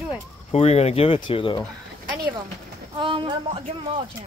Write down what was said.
Do it. Who are you going to give it to, though? Any of them. Give them all a chance.